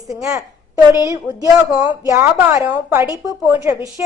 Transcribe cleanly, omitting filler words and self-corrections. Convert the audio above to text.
பேசுங்க. தொழில், உத்தியோகம், வியாபாரம், படிப்பு போன்ற விஷய.